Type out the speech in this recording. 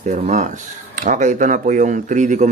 Mask. Okay, ito na po yung 3D.